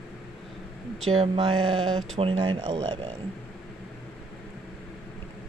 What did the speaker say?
Jeremiah 29:11.